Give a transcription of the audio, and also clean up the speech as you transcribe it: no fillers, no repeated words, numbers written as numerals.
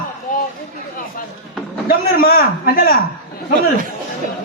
கம்னருமா Anjala கம்னரு.